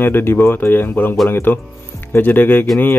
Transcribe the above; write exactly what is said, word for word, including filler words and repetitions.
Ada di bawah tuh ya yang bolong-bolong itu. Ya jadi kayak gini.